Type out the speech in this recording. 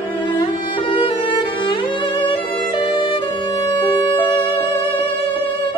(no speech)